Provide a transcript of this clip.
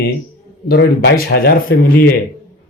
ধরুন 22,000 ফ্যামিলিয়ে।